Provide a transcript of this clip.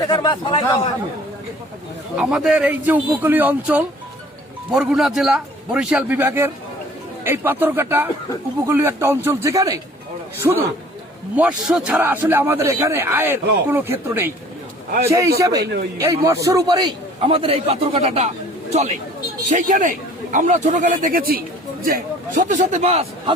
আমাদের এই যে উপকূলীয় অঞ্চল, বরগুনা জেলা, বরিশাল বিভাগের এই পাথরঘাটা উপকূলীয় একটা অঞ্চল, যেখানে শুধু মৎস্য ছাড়া আসলে আমাদের এখানে আয়ের কোনো ক্ষেত্র নেই। সেই হিসাবে এই মৎস্যের উপরেই আমাদের এই পাথরঘাটাটা চলে। সেইখানে আমরা ছোটকালে দেখেছি যে শত শত মাছ।